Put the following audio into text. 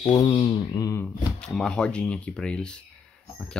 Pôr uma rodinha aqui pra eles. Aqui.